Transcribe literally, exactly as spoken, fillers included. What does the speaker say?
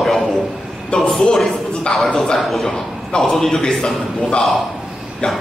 不要拨，等我所有离子物质打完之后再拨就好。那我中间就可以省很多道氧。